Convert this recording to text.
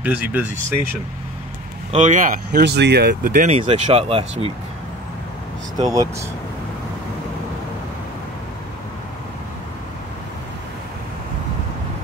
Busy, busy station. Oh yeah, here's the Denny's I shot last week. Still looks.